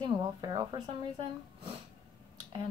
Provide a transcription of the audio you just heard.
Will Ferrell for some reason. And